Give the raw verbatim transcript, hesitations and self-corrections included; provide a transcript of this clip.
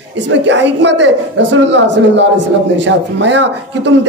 इसमें क्या हिकमत है? रसूलुल्लाह सल्लल्लाहु अलैहि वसल्लम ने इरशाद फरमाया कि तुम।